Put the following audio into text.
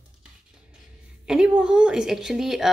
Andy Warhol is actually